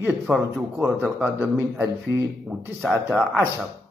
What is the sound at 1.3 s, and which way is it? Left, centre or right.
Speech, right.